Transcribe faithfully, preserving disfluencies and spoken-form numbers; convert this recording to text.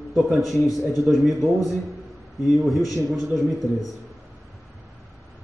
Tocantins é de dois mil e doze e o Rio Xingu de dois mil e treze.